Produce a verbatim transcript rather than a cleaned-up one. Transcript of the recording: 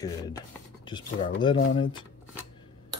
Could just put our lid on it.